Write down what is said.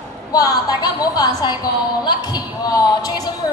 哇！大家唔好扮細個，lucky 喎，Jason。